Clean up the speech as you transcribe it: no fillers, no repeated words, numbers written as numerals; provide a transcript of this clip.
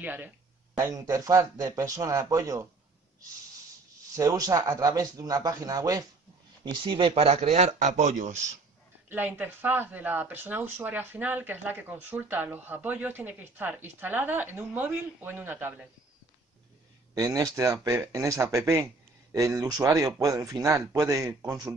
La interfaz de persona de apoyo se usa a través de una página web y sirve para crear apoyos. La interfaz de la persona usuaria final, que es la que consulta los apoyos, tiene que estar instalada en un móvil o en una tablet. En esa app, el usuario final puede consultar.